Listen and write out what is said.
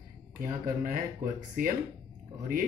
यहाँ करना है कोएक्सियल और ये।